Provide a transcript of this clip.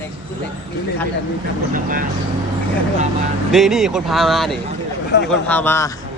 นี่คนพามานี่มีคนพามา